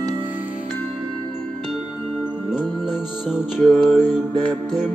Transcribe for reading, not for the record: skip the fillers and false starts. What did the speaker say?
Long lanh sao trời đẹp thêm.